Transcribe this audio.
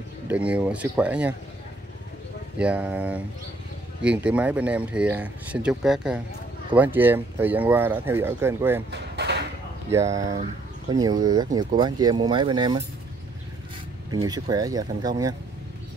Được nhiều sức khỏe nha. Và riêng tiệm máy bên em thì xin chúc các cô bác anh chị em thời gian qua đã theo dõi kênh của em và có rất nhiều cô bác anh chị em mua máy bên em á, được nhiều sức khỏe và thành công nha.